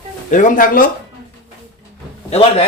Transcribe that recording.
এরকম থাকলো। এবার দেখ।